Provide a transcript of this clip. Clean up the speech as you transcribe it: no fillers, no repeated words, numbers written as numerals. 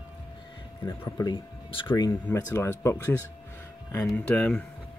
In a properly screened metallized boxes, and